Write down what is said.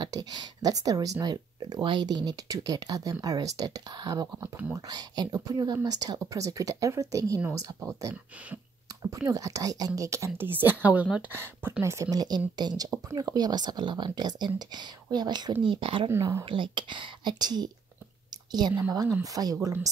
Athi that's the reason why they need to get them arrested abakwaMaphumulo, and uPhunyuka must tell uprosecutor everything he knows about them. UPhunyuka athi, "Hayi, angeke andizi, I will not put my family in danger." UPhunyuka uyabasaba labantu, yes, and uyabahlonipha. I don't know, like athi yena mabangamfaki kulo.